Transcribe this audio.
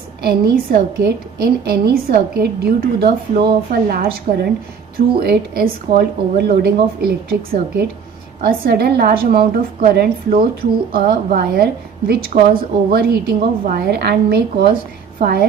Any circuit in any circuit due to the flow of a large current through it is called overloading of electric circuit. A sudden large amount of current flow through a wire which cause overheating of wire and may cause fire.